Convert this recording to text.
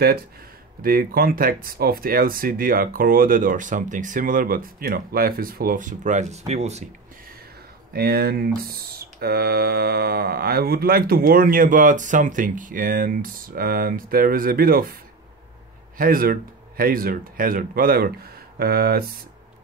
that the contacts of the LCD are corroded or something similar, but you know, life is full of surprises. We will see. And I would like to warn you about something, and there is a bit of hazard, whatever.